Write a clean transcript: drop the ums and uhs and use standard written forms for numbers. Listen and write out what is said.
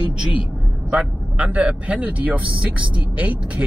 kg, but under a penalty of 68 kg.